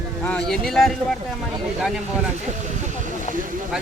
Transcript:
ఎన్ని లారీలు పడతాయమ్మా ఇది ధాన్యం పోవాలంటే?